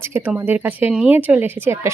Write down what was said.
আজকে তোমাদের কাছে নিয়ে চলে এসেছি একটা।